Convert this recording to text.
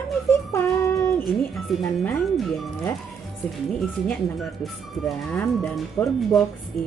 Sipang. Ini asinan mangga. Segini isinya 600 gram dan per box.